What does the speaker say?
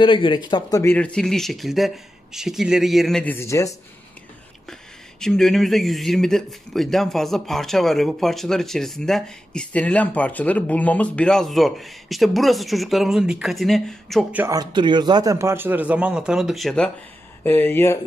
Göre kitapta belirtildiği şekilde şekilleri yerine dizeceğiz. Şimdi önümüzde 120'den fazla parça var ve bu parçalar içerisinde istenilen parçaları bulmamız biraz zor. İşte burası çocuklarımızın dikkatini çokça arttırıyor. Zaten parçaları zamanla tanıdıkça da ya.